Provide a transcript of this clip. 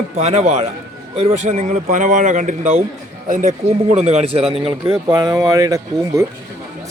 പനവാഴ. ഒരുപക്ഷെ നിങ്ങൾ പനവാഴ കണ്ടിട്ടുണ്ടാവും. അതിന്റെ കൂമ്പും കൂടെ ഒന്ന് കാണിച്ചു തരാം നിങ്ങൾക്ക്. പനവാഴയുടെ കൂമ്പ്.